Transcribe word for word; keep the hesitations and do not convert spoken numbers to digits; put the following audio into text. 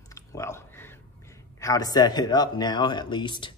Well, how to set it up now, at least.